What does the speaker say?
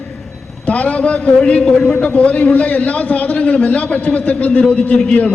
താറാവ്, കോഴി, കോഴിമുട്ട പോലെയുള്ള എല്ലാ സാധനങ്ങളും എല്ലാ ഭക്ഷ്യവസ്തുക്കളും നിരോധിച്ചിരിക്കുകയാണ്.